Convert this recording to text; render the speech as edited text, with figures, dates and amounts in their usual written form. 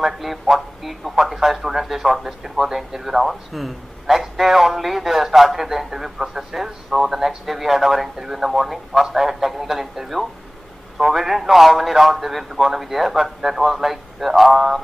40 to 45 students they shortlisted for the interview rounds. Next day only they started the interview processes. So the next day we had our interview in the morning. First I had technical interview. So we didn't know how many rounds they were going to be there, but that was like